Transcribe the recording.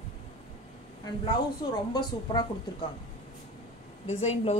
And ப்ளவுஸும் ரொம்ப சூப்பராக கொடுத்துருக்காங்க. Design blouse.